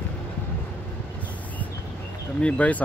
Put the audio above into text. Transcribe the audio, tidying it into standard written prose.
Kami bai sa.